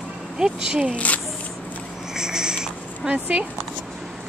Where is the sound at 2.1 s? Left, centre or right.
Centre.